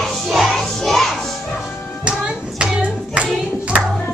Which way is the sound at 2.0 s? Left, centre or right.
Centre.